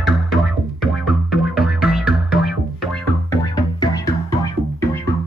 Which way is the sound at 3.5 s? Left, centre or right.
Centre.